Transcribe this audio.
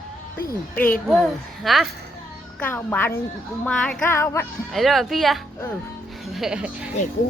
ปี้เปรต ฮะ ก้าวบ้านกูมาก้าววัด ไอ้เรื่องพี่อะ เออ เด็กกู